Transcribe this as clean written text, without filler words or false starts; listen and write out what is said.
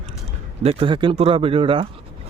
দেখতে থাকেন পুরো ভিডিওটা।